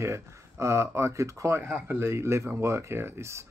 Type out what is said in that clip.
Here. I could quite happily live and work here. It's